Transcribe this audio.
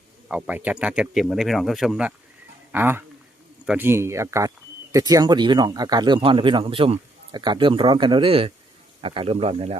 เอาไปจัดหนักจัดเต็มกันได้พี่น้องท่านผู้ชมนะ เอา ตอนที่อากาศจะเที่ยงพอดีพี่น้องอากาศเริ่มร้อนแล้วพี่น้องท่านผู้ชม อากาศเริ่มร้อนกันแล้วเด้อ อากาศเริ่มร้อนกันแล้ว